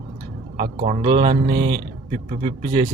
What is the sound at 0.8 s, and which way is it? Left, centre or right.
Speech, right.